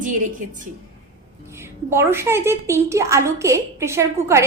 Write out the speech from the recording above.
ভিজিয়ে রেখেছি। বড় সাইজের তিনটি আলুকে প্রেসার কুকারে।